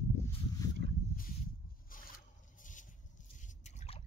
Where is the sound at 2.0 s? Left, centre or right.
Left.